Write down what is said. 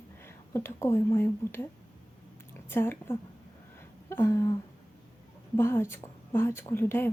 Отакою має бути церква багацько, багацько людей.